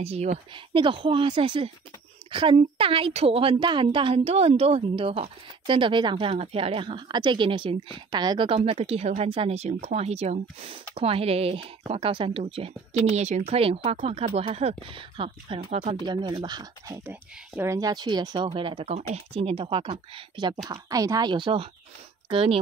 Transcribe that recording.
是哦，那个花实在是很大一坨，很大很大，很多很多很多哈，真的非常非常的漂亮哈。啊，最近的时阵，大家阁讲欲阁去合欢山的时阵，看彼种，看彼个看高山杜鹃。今年的时阵可能花况较无较好，吼，可能花况比较没有那么好。嘿，对，有人家去的时候回来的讲，欸，今年的花况比较不好。啊，因为它有时候隔年。